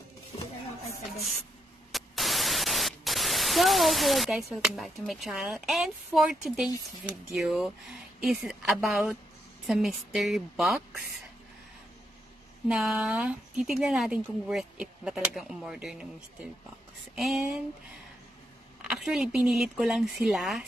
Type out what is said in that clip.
So, hello guys! Welcome back to my channel. And for today's video is about sa mystery box na titignan natin kung worth it ba talagang umorder ng mystery box. And actually, pinilit ko lang sila.